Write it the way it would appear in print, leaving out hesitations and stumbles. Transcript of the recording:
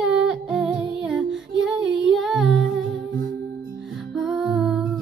Yeah. Oh.